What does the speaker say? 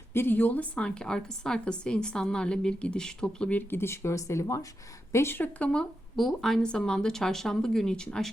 Bir yola sanki arkası arkasıya insanlarla bir gidiş, toplu bir gidiş görseli var. 5 rakamı bu aynı zamanda çarşamba günü için aşk.